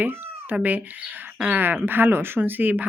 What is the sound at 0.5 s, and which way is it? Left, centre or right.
Speech, right.